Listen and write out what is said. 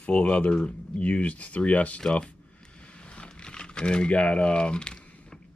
Full of other used 3S stuff. And then we got